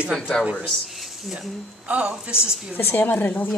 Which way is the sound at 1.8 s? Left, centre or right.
Right.